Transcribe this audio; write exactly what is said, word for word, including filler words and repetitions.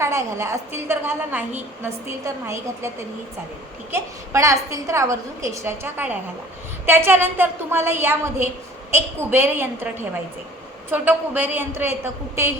काड्या घाला. असतील तर घाला, नाही नसतील तर नाही घातल्या तरीही चालेल, ठीक आहे. पण असतील तर आवर्जून केशराच्या काड्या घाला. त्याच्यानंतर तुम्हाला यामध्ये एक कुबेर यंत्र ठेवायचे. छोटं कुबेर यंत्र येतं कुठेही.